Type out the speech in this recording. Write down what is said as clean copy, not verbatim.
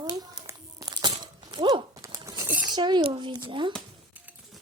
O! Strzeliło, widzę.